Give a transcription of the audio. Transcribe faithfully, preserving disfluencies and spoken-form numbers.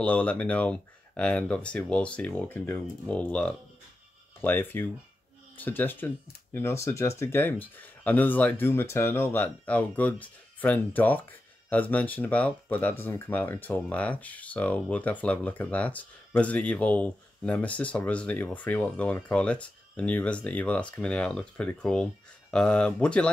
Below, let me know, and obviously we'll see what we can do. We'll uh, play a few suggestion, you know, suggested games. I know there's like Doom Eternal that our good friend Doc has mentioned about, but that doesn't come out until March, so we'll definitely have a look at that. Resident Evil Nemesis or Resident Evil three, whatever they want to call it. The new Resident Evil that's coming out looks pretty cool. Uh, would you like